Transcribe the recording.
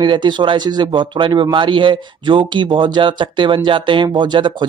रहती है। सोराइसिस एक बहुत पुरानी बीमारी है जो कि बहुत ज़्यादा चकत्ते बन जाते हैं, बहुत ज़्यादा।